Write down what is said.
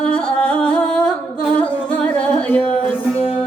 Dağlara yazsam.